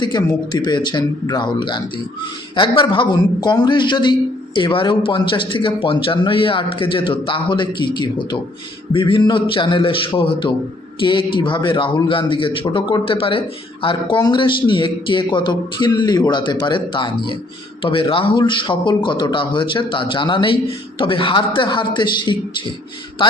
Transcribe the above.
থেকে মুক্তি পেয়েছেন রাহুল গান্ধী। একবার ভাবুন, কংগ্রেস যদি এবারেও 50 থেকে 55-এ আটকে যেত তাহলে কি কি হতো? বিভিন্ন চ্যানেলে শো হতো কে কিভাবে রাহুল গান্ধীকে ছোট করতে পারে আর কংগ্রেস নিয়ে কে কত খিল্লি ওড়াতে পারে তা নিয়ে। তবে রাহুল সফল কতটা হয়েছে তা জানা নেই, তবে হারতে হারতে শিখছে। তাই।